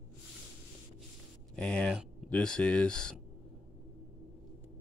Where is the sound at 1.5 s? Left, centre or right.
Centre.